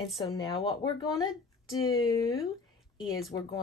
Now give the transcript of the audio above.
And so now what we're going to do is we're going